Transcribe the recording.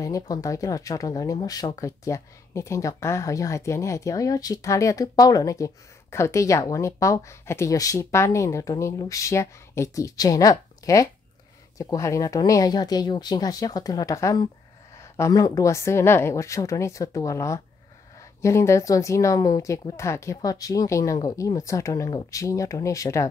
Nej phau ntawv coj los tso rau ntawd, nej muab sau khaws cia, nej thiaj nco qab. Ho yog hais tias nej hais tias yog tsis tham li twb paub lawm no ces khaws tej yam uas nej paub hais tias yuav sib pab nej ntawd rau nej lub siab es cim tseg na. Ok, ces kuv hais li no rau nej, yog tias yus tsis nkag siab qhov twg los rov qab mloog dua xwb na, es ua tsaug rau nej txhua tus los. Yog li ntawd txuas ntxiv no mus ces kuv tham kiag phoj 5 nqe 21 mus txog rau 25 nyob rau nej sawv daws.